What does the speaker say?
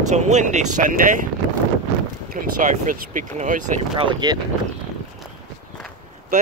It's a windy Sunday. I'm sorry for the speaker noise that you're probably getting. But